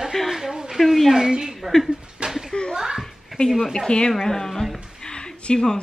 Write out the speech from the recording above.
Come here. You want the camera, huh? She wants.